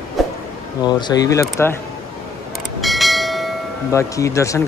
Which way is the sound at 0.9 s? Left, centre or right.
Centre.